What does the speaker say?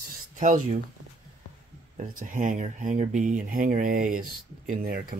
Tells you that it's a hanger, hanger B, and hanger A is in there.